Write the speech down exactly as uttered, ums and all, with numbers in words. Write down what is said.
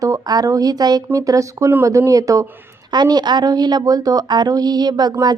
तो आरोहीचा एक मित्र स्कूलमधून येतो आणि आरोहीला बोलतो, आरोही, हे बघ माझा.